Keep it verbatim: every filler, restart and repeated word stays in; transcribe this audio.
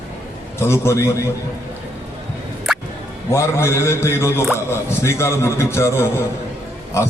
చదువుకొని వారు మీరు ఏదైతే ఈరోజు ఒక శ్రీకారం చుట్టించారో ఆ.